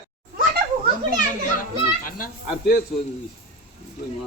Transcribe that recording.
मोठं फुगं कुठे आणलं? अरे तेच.